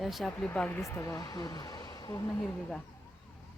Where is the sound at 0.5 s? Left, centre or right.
Left.